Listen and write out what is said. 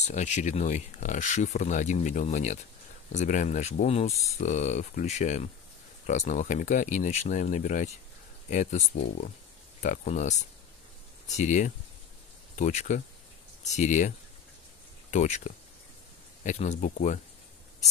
Очередной шифр на 1 миллион монет. Забираем наш бонус, включаем красного хомяка и начинаем набирать это слово. Так, у нас тире, точка, тире, точка. Это у нас буква.